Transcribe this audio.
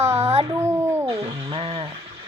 ดู เก่งมาก